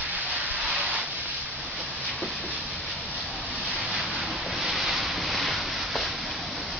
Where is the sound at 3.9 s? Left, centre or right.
Right.